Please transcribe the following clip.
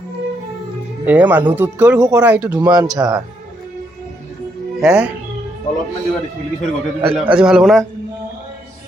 এ মানুহটোতকৈ কৰা এইটো ধুমা আনছা হে। অলপমান দিবা দিছিল, কিশোৰ। আজি ভাল হ'ব না?